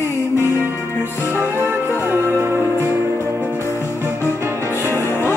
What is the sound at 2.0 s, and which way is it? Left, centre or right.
Music, right.